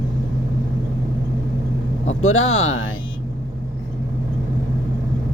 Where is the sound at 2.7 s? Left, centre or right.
Left.